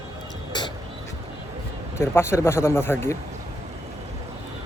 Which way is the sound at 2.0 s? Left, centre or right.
Centre.